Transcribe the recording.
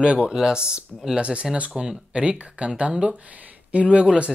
Luego las escenas con Rick cantando y luego las